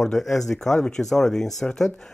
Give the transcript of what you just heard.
For the SD card, which is already inserted.